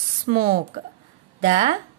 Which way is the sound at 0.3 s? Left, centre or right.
Right.